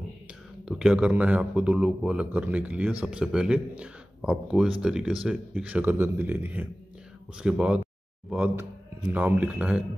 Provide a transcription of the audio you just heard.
तो क्या करना है आपको दो लोगों को अलग करने के लिए, सबसे पहले आपको इस तरीके से एक शकरकंदी लेनी है। उसके बाद नाम लिखना है।